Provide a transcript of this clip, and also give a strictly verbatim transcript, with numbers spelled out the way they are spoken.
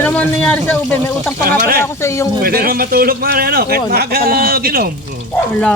Ano naman nangyari sa ube? May utang pa nga pala ako sa iyong ube. Pwede naman matulog, mare, ano? Kahit Oo, maaga ginom. Wala.